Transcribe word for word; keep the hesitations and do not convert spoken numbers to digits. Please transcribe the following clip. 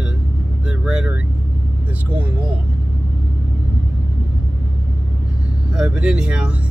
The rhetoric that's going on. Uh, but anyhow,